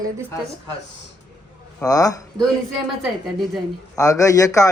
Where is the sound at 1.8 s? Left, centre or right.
Centre.